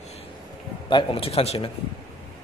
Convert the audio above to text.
来，我们去看前面。